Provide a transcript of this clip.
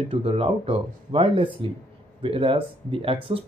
To the router wirelessly, whereas the access